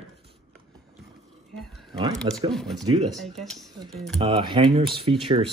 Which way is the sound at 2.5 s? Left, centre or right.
Centre.